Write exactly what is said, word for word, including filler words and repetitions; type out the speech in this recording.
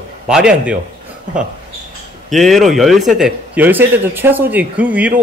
말이 안 돼요. 얘로 열 세대, 열 세대도 최소지. 그 위로.